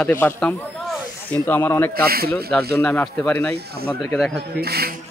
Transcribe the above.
পারতাম, কিন্তু আমার অনেক কাজ ছিল, যার জন্য আমি আসতে পারি নাই। আপনাদেরকে দেখাচ্ছি।